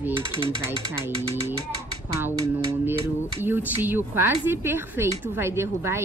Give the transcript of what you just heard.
Ver quem vai cair, qual o número. E o tio quase perfeito vai derrubar.